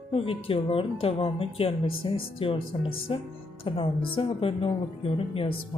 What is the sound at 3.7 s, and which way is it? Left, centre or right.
Speech, left.